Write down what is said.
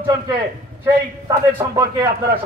জনকে সেই তাদের সম্পর্কে আপনারা।